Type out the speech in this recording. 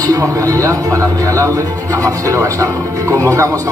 Hicimos realidad para regalarle a Marcelo Gallardo. Convocamos a